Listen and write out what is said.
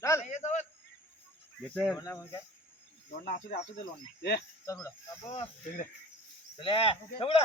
लोणा असू दे, असू दे लोणा. ए. चला.